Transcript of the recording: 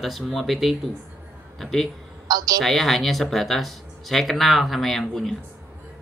Semua PT itu. Tapi saya hanya sebatas saya kenal sama yang punya.